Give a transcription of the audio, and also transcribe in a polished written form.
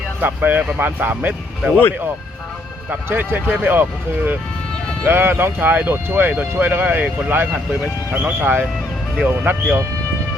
สับไปประมาณ 3 เม็ดแต่ว่าไม่ออก สับเชะเชะเชะไม่ออกก็คือ แล้วน้องชายโดดช่วยโดดช่วยแล้วก็ไอ้คนร้ายหันปืนไปทางน้องชายเดียวนัดเดียว